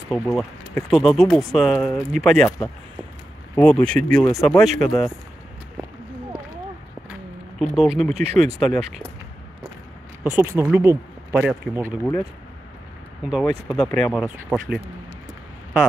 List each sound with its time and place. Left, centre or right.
0.1 s speech: centre
7.1 s a sound: centre
8.1 s speech: right
8.5 s speech: centre
10.2 s speech: centre
13.2 s speech: centre